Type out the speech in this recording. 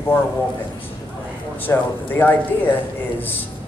Bar wall pins. So the idea is